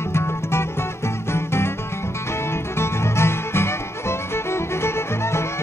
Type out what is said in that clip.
(no speech)